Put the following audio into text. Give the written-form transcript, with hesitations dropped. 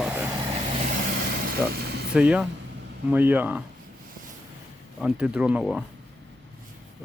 Так, це я, моя антидронова.